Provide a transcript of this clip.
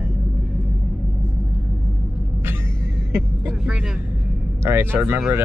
I'm afraid of. All right, so remember